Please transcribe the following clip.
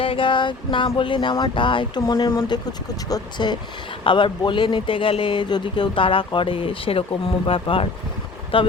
জায়গা না বলে নেওয়াটা একটু মনের মধ্যে খুচখুচ করছে, আবার বলে নিতে গেলে যদি কেউ তাড়া করে সেরকম ব্যাপার। তবে।